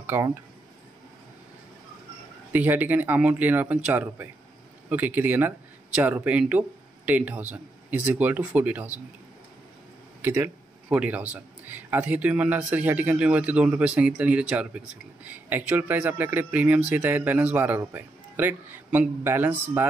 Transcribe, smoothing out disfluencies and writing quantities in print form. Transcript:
Account. तर ह्या ठिकाणी अमाऊंट लिहिणार आपण 4 रुपये. ओके, किती घेणार? 4 रुपये into 10,000 is equal to 40,000. किती होईल? 40,000. आता हे तुम्ही म्हणणार, सर, ह्या ठिकाणी तुम्ही वरती 2 रुपये सांगितलं आणि इथे 4 रुपये सांगितलं. ॲक्च्युअल प्राईस आपल्याकडे प्रीमियम्स येत आहेत बॅलन्स 12 रुपये, राईट? मग बॅलन्स 12.